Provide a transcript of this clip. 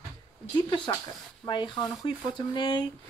Diepe zakken, waar je gewoon een goede portemonnee,